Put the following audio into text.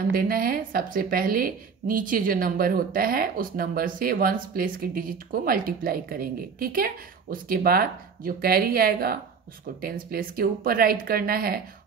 देना है। सबसे पहले नीचे जो नंबर होता है उस नंबर से वंस प्लेस के डिजिट को मल्टीप्लाई करेंगे, ठीक है। उसके बाद जो कैरी आएगा उसको टेंस प्लेस के ऊपर राइट करना है।